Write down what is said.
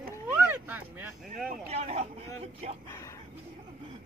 ตั้งแม่ เกี่ยวแล้ว เกี่ยว